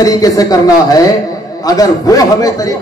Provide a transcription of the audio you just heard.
तरीके से करना है, अगर वो हमें तरीका।